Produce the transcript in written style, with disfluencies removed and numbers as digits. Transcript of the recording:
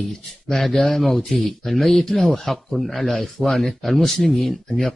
بعد موته. الميت له حق على إخوانه المسلمين أن.